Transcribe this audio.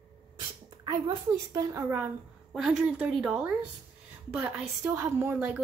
I roughly spent around $130, but I still have more Lego.